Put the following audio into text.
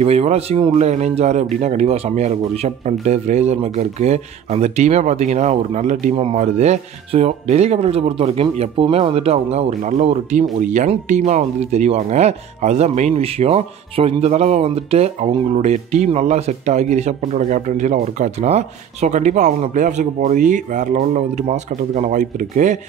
இப்போ யுவராஜ் சிங்கும் உள்ளே இணைஞ்சார் அப்படின்னா கண்டிப்பாக செம்மையாக இருக்கும். ரிஷப் பண்ட்டு, ஃப்ரேசர் மெக்கருக்கு அந்த டீமே பார்த்தீங்கன்னா ஒரு நல்ல டீமாக மாறுது. ஸோ டெல்லி கேபிட்டல்ஸை பொறுத்த வரைக்கும் எப்போவுமே வந்துட்டு அவங்க ஒரு நல்ல ஒரு டீம், ஒரு யங் டீமாக வந்துட்டு தெரிவாங்க. அதுதான் மெயின் விஷயம். ஸோ இந்த தடவை வந்துட்டு அவங்களுடைய டீம் நல்லா செட் ஆகி ரிஷப் பண்டோட கேப்டன்சிலாம் ஒர்க் ஆச்சுன்னா ஸோ கண்டிப்பாக அவங்க பிளே ஆஃப்ஸுக்கு போகிறது வேறு லெவலில் வந்துட்டு மாஸ் கட்டுறதுக்கான வாய்ப்பு இருக்குது.